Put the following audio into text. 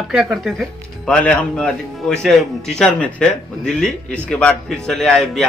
आप क्या करते थे? पहले हम वैसे टीचर में थे दिल्ली, इसके बाद फिर चले आए बिहार।